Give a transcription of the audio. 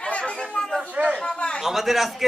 আমাদের আজকে।